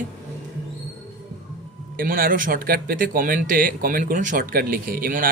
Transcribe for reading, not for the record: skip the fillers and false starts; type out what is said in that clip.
এমন আরও শর্টকাট পেতে কমেন্ট করুন শর্টকাট লিখে। এমন।